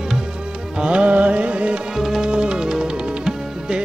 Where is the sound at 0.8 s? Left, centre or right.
Right.